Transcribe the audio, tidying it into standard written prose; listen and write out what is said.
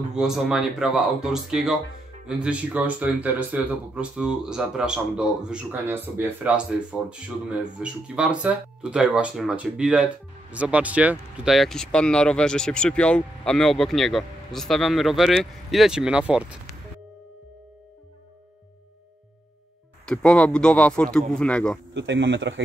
Było złamanie prawa autorskiego, więc jeśli kogoś to interesuje, to po prostu zapraszam do wyszukania sobie frazy Fort VII w wyszukiwarce. Tutaj właśnie macie bilet. Zobaczcie, tutaj jakiś pan na rowerze się przypiął, a my obok niego. Zostawiamy rowery i lecimy na fort. Typowa budowa fortu głównego. Tutaj mamy trochę